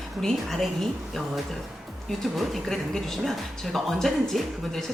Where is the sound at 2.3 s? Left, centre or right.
Centre.